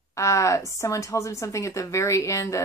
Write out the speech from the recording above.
Someone tells him something at the very end.